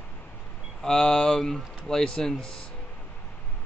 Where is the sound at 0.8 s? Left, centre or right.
Centre.